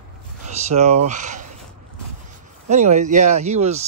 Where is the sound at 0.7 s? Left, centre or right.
Centre.